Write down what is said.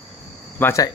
Và chạy.